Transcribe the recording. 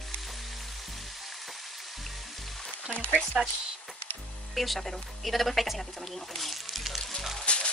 So, yung first touch, pale siya, pero i-double fry kasi natin so magiging okay na yan.